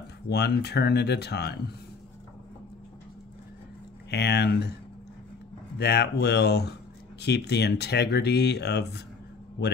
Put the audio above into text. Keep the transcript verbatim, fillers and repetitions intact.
One turn at a time. And that will keep the integrity of